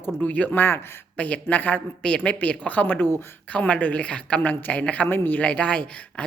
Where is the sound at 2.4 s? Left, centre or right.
Left.